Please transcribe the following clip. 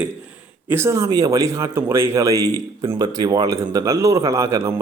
இஸ்லாமிய வழிகாட்டு முறைகளை பின்பற்றி வாழ்கின்ற நல்லோர்களாக.